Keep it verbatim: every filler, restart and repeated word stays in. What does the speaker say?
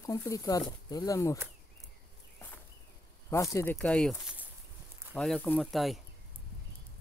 Complicada, pelo amor. Fácil de cair. Olha como tá aí.